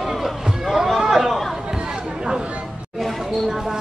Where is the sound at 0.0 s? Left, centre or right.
Centre.